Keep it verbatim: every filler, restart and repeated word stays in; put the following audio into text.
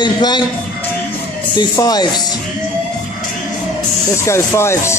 Plank. Do fives. Let's go fives.